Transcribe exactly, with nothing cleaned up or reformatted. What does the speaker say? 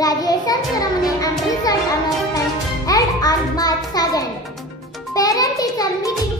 Graduation ceremony and result announcement held on March second. Parent-teacher meeting.